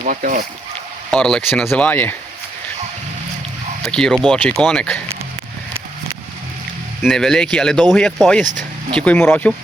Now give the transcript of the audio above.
Звати Орлик. Орлик се називає. Такий робочий коник. Невеликий, але довгий, як поїзд. Скільки йому років?